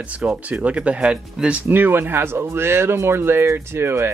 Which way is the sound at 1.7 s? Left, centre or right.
Right.